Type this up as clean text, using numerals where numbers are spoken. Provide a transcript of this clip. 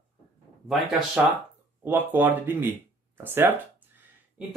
Vai encaixar o acorde de Mi, tá certo? Então,